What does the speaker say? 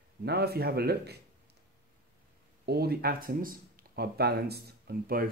Now if you have a look, all the atoms are balanced on both